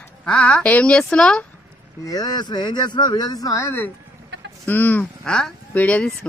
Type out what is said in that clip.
ఏం చేస్తున్నావు? నేను ఏదో చేస్తున్నా. ఏం చేస్తున్నావు? వీడియో తీస్తున్నావా ఏంది? వీడియో తీస్తున్నా.